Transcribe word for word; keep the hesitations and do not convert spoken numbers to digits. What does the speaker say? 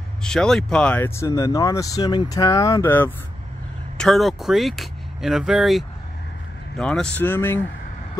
Shelly Pie. It's in the non-assuming town of Turtle Creek in a very non-assuming